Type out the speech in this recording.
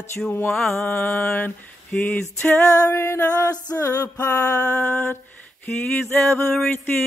You want. He's tearing us apart. He's everything.